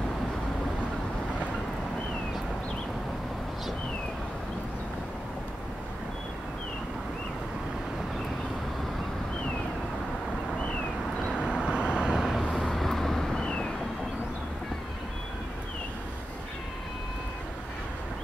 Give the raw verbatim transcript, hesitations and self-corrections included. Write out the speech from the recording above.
(no speech)